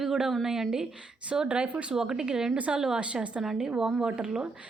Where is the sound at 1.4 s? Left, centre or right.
Right.